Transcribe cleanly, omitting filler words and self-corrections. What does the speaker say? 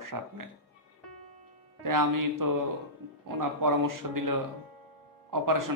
আপনার। তাই আমি তো ওনার পরামর্শ দিল অপারেশন।